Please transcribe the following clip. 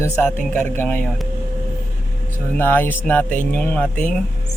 Dun sa ating karga ngayon. So naayos natin yung ating